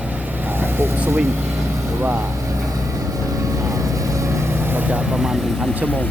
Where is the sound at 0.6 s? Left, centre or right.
Right.